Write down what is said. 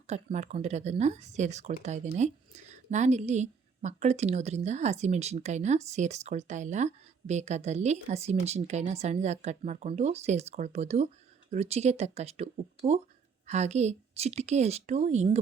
Cut ಮಾಡ್ಕೊಂಡಿರೋದನ್ನು ಸೇರಿಸ್ಕೊಳ್ತಾ ಇದ್ದೇನೆ. ನಾನಿಲ್ಲಿ ಮಕ್ಕಳು ತಿನ್ನೋದ್ರಿಂದ ಹಸಿಮೆಣ್ಸಿನ್ಕಾಯಿನ ಸೇರಿಸ್ಕೊಳ್ತಾ ಇಲ್ಲ. ಬೇಕಾದಲ್ಲಿ ಹಸಿಮೆಣ್ಸಿನ್ಕಾಯಿನ ಸಣ್ಣದಾಗಿ ಕಟ್ ಮಾಡಿಕೊಂಡು ಸೇರಿಸ್ಕೊಳ್ಬೋದು. ರುಚಿಗೆ ತಕ್ಕಷ್ಟು ಉಪ್ಪು, ಹಾಗೆ ಚಿಟಿಕೆಯಷ್ಟು ಇಂಗು.